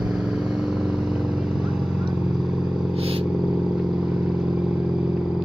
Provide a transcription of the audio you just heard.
(no speech)